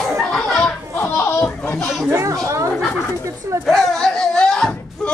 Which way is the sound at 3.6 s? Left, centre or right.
Centre.